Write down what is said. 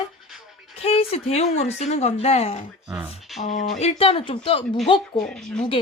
케이스 대용으로 쓰는 건데 일단은 좀 무겁고 무게.